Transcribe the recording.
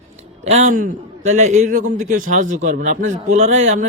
এখন তাহলে এইরকম তো কেউ সাহায্য করবে না। আপনার পোলারাই আপনার।